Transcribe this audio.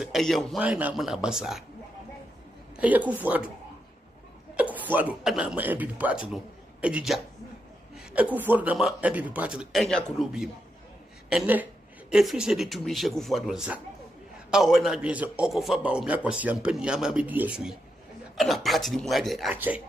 Ɛyɛ hwan na ama no aba saa? Ɛyɛ Akufo-Addo. Akufo-Addo ɛna ama NPP party no agyigya. Akufo-Addo na ama NPP party no ɛnyɛ akɔdɔ biem. Ɛnɛ efi sɛ de tumi hyɛ Akufo-Addo nsa a ɔyɛ n'adwene sɛ ɔkɔfa Bawumia Kwasi mpani ama bɛdi ɛso yi, ɛna party no mu ayɛ dɛ akyɛ.